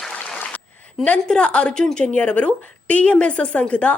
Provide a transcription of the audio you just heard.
ನಂತರ ಅರ್ಜುನ್ ಜನ್ಯರವರು ಟಿಎಂಎಸ್ ಸಂಘದ